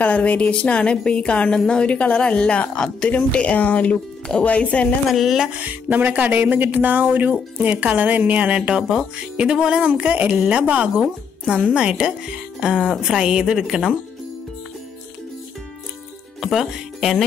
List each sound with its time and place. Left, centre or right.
0.0 s a woman's voice: left
5.1 s speech: centre
5.5 s music: right
10.5 s speech: right
16.3 s speech: centre